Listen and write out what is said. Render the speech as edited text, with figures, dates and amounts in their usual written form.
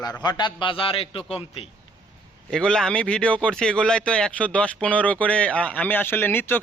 হঠাৎ বাজার একটু কমতি। এগুলো আমি ভিডিও করছি, এগুলাই তো 110-15 করে। আমি আসলে নিচ্চ।